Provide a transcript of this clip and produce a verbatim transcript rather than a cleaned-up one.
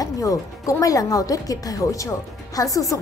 Nhắc nhở, cũng may là Ngao Tuyết kịp thời hỗ trợ, hắn sử dụng.